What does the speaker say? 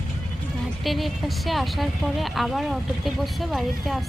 ঘাটের এপাশে আসার পরে আবার অটোতে বসে বাড়িতে।